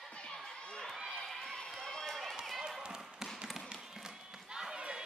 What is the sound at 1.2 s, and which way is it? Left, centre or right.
Run, centre.